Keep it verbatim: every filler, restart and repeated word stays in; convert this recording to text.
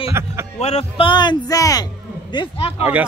Where the fun's at? This Echo. I got.